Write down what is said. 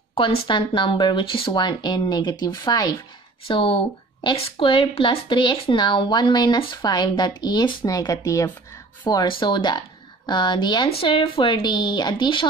Constant number, which is 1 and negative 5. So, x squared plus 3x now, 1 minus 5, that is negative 4. So, the answer for the addition